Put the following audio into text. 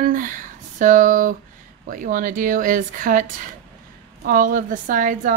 So what you want to do is cut all of the sides off.